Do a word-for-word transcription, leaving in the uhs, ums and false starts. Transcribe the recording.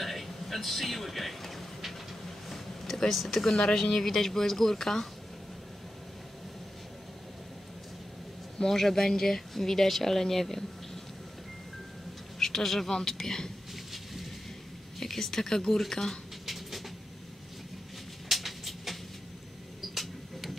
And see you again. Tylko niestety go na razie nie widać, bo jest górka. Może będzie widać, ale nie wiem. Szczerze wątpię. Jak jest taka górka.